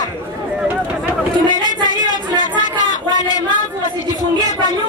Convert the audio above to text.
Tumeleta hiyo, tunataka walemavu wasijifungie kwa nyumba.